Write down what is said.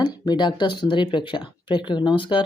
మీ doctor సుందరి ప్రేక్షకులకు నమస్కారం.